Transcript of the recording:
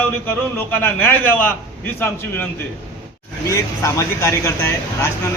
करून लोकांना न्याय द्यावा, हीच आमची विनंती आहे. मी एक सामाजिक कार्यकर्ता आहे. राजकारण.